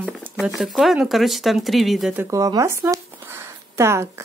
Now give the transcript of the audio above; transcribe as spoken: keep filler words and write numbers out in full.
Вот такое. Ну, короче, там три вида такого масла. Так.